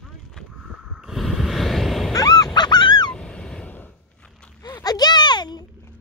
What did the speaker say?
Again!